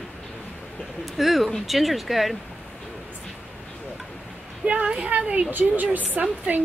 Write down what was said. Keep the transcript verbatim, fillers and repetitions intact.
Ooh, ginger's good. Yeah, I had a ginger something.